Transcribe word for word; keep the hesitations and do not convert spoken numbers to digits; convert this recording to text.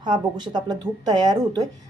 हा बघू शकता आपला धूप तयार होतोय.